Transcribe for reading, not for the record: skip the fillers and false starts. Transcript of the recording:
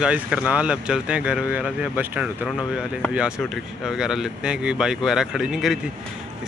Guys Karnal अब चलते हैं घर वगैरह से, अब बस स्टैंड उतरो 90 वाले। अब यहाँ से ऑटो रिक्शा वगैरह लेते हैं क्योंकि बाइक वगैरह खड़ी नहीं करी थी।